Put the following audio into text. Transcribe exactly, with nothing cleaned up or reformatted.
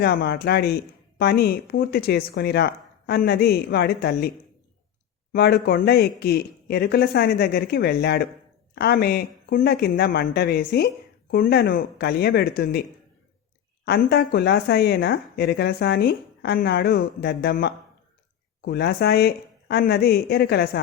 మాట్లాడి పని పూర్తి చేసుకునిరా అన్నది వాడి తల్లి. వాడు కొండ ఎక్కి ఎరుకలసాని దగ్గరికి వెళ్ళాడు. ఆమె కుండ కింద మంట వేసి కుండను కలియబెడుతుంది. అంతా కులాసాయేనా ఎరుకలసాని అన్నాడు దద్దమ్మ. కులాసాయే అన్నది ఎరుకలసాని.